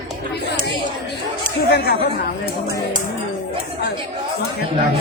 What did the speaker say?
คือแฟนคลับเขาถามเลยทำไมไม่มี น้องแคท